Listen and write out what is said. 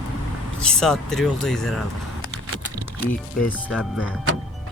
2 saattir yoldayız herhalde. İlk beslenme.